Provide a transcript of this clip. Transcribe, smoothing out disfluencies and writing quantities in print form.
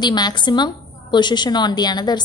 The maximum position on the another.